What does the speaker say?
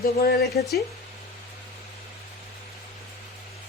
করে রেখেছি।